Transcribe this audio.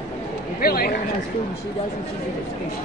Really? Has food and she doesn't, she's a.